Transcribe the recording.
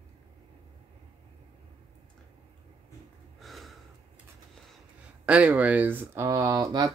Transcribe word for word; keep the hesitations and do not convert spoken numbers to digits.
Anyways, uh, that.